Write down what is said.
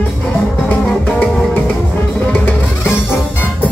(no speech)